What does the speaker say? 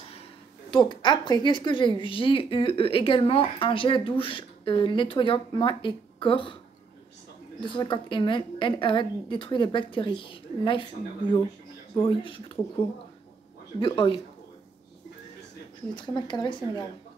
Donc après, qu'est-ce que j'ai eu? J'ai eu également un gel douche nettoyant main et corps 250 ml. Elle arrête de détruire les bactéries. Life Bio Boy, je sais plus trop quoi. Bio Oil. Je vais très mal cadré, ça m'énerve.